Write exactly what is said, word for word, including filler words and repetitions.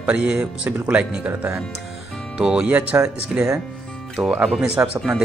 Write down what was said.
पर ये उसे बिल्कुल लाइक नहीं करता है। तो ये अच्छा इसके लिए है। तो आप अपने हिसाब से अपना।